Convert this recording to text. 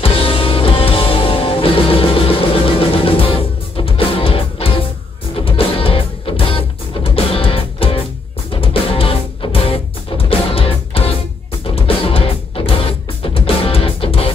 (no speech)